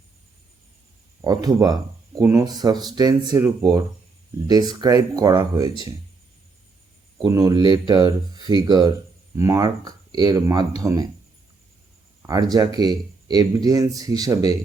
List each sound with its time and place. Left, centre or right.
1.2 s speech: centre
7.3 s speech: centre
12.2 s speech: centre